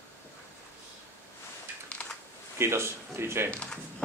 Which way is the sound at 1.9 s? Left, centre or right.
Centre.